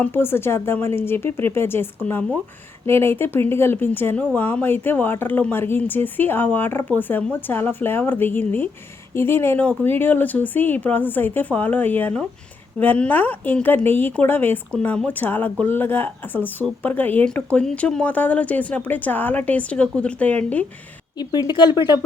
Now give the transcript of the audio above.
వాంపూస చేద్దామని చెప్పి ప్రిపేర్ చేసుకున్నాము. నేనైతే పిండి కల్పించాను. వాము అయితే వాటర్లో మరిగించేసి ఆ వాటర్ పోసాము. చాలా ఫ్లేవర్ దిగింది. ఇది నేను ఒక వీడియోలో చూసి ఈ ప్రాసెస్ అయితే ఫాలో అయ్యాను. వెన్న ఇంకా నెయ్యి కూడా వేసుకున్నాము. చాలా గుల్లగా అసలు సూపర్గా ఏంటో కొంచెం మోతాదులో చేసినప్పుడే చాలా టేస్ట్గా కుదురుతాయండి. ఈ పిండి కలిపేటప్పుడు.